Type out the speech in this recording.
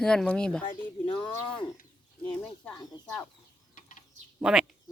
เฮือนบ่มีบ่ สบายดีพี่น้องแม่แม่งสร้างแต่เช้า บ่แม่